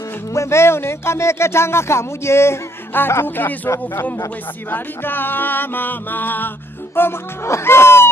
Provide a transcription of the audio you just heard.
Bwe mbeeyo ne nkameketanga kamuje atuukiriza obufumbo bwe sibaliga maama.